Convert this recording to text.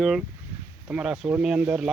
તમારા છોડની અંદર.